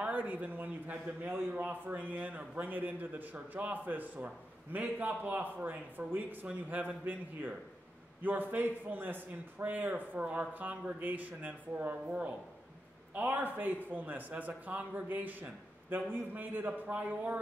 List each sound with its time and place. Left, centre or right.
0.0 s a man's voice: right
10.2 s speech: centre
10.5 s speech: right
13.1 s speech: right